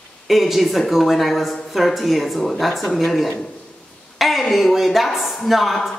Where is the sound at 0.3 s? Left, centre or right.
Centre.